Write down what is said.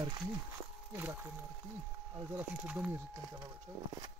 Miarki. Nie brakło miarki, ale zaraz muszę domierzyć ten kawałeczek.